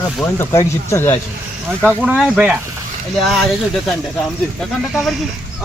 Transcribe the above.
ભોન તો કઈ શિક્ષણ જાય છે. કાકુડો નહીં ભયા. એટલે આ રેજો ડકા ને ડકા આમ જો. ટકા ટકા વળગી.